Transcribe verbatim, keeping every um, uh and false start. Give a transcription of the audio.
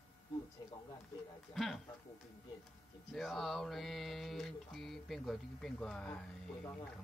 比如青光眼、白内障、黄斑部病变。了后呢，这个变过来，这个变过来。